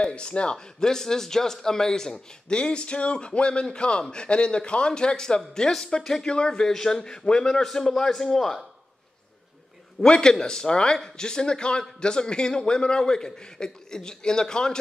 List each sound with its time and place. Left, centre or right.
0.0 s speech: left
0.7 s a man's voice: centre
9.9 s speech: centre